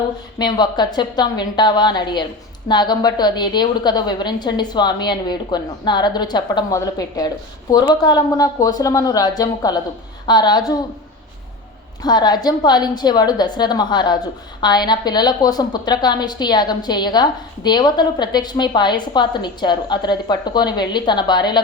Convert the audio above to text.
మేము ఒక్క చెప్తాం వింటావా అని అడిగారు. నాగంభట్టు అది ఏ దేవుడు కదో వివరించండి స్వామి అని వేడుకొను. నారదుడు చెప్పడం మొదలుపెట్టాడు. పూర్వకాలమున కోసలమను రాజ్యము కలదు. ఆ రాజ్యం పాలించేవాడు దశరథ మహారాజు. ఆయన పిల్లల కోసం పుత్రకామేష్టి యాగం చేయగా దేవతలు ప్రత్యక్షమై పాయసపాత్రనిచ్చారు. అతడు అది పట్టుకొని వెళ్ళి తన భార్యల